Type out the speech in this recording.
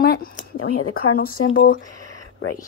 Then we have the cardinal symbol right